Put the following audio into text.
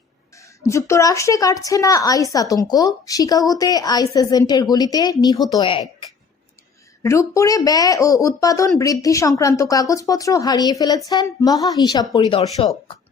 যুক্তরাষ্ট্রে কাটছে না আইস আতঙ্ক, শিকাগোতে আইস এজেন্টের গুলিতে নিহত এক। রূপপুরে ব্যয় ও উৎপাদন বৃদ্ধি সংক্রান্ত কাগজপত্র হারিয়ে ফেলেছেন মহা হিসাব পরিদর্শক।